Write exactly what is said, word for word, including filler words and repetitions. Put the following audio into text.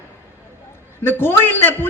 இந்த கோயில்ல.